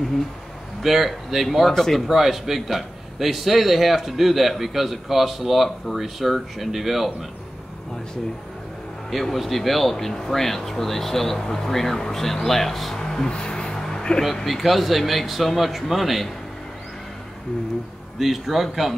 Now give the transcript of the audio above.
They mark up the Vaccine. Price big time. They say they have to do that because it costs a lot for research and development. I see. It was developed in France, where they sell it for 300% less. But because they make so much money, these drug companies.